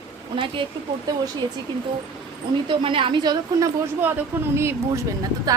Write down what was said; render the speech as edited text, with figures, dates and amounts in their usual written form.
ওনাকে একটু পড়তে বসিয়েছি, কিন্তু উনি তো মানে আমি যতক্ষণ না বসবো ততক্ষণ উনি বসবেন না। তো।